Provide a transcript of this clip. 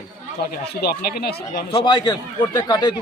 কাকে? শুধু আপনাকে না গ্রামের? সবাইকে, প্রত্যেক কাটে।